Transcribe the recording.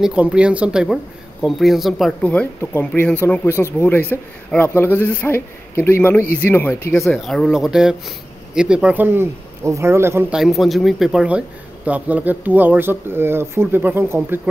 Comprehension টাইপৰ, comprehension পাৰ্টটো হয়। তো কম্প্ৰিহেনশ্যনৰ কুৱেশ্যনছ বহুত আহিছে আৰু আপোনালোকে যদি চায়, কিন্তু ইমানো ইজি নহয়, ঠিক আছে। আৰু লগতে এই পেপাৰখন অভাৰঅল এখন time consuming paper হয়। তো আপোনালোকে 2 আৱাৰ্ছত ফুল পেপাৰখন কমপ্লিট।